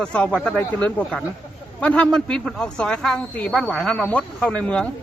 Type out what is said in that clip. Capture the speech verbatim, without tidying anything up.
วจสอบว่าตะใดเจริญกว่ากัน บ้านถ้ำมันปีนเพิ่นออกซอยข้างตีบ้านหวายหันมาหมดเข้าในเมือง